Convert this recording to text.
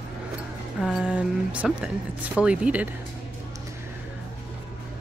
Something. It's fully beaded.